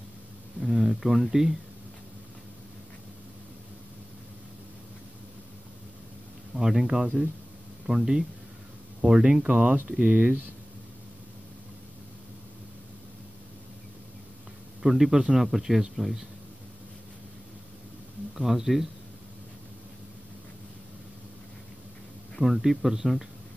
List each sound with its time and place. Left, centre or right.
0.7 s speech: centre
6.5 s speech: centre; by 10.4 s right
14.8 s speech: centre
18.3 s speech: centre
22.4 s speech: centre